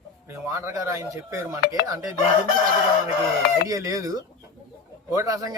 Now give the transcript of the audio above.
Owner గారు ఆయన చెప్పారు మనకి. అంటే దీని గురించి పెద్దగా మనకి ఐడియా లేదు. కోటి రసం.